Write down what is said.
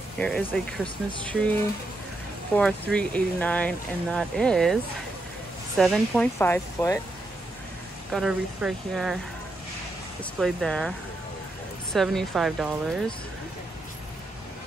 Here is a Christmas tree for $3.89, and that is 7.5 foot. Got a wreath right here displayed there, $75.